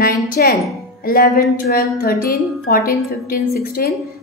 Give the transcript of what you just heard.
9, 10, 11, 12, 13, 14, 15, 16.